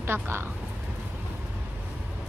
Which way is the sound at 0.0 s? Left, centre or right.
Right.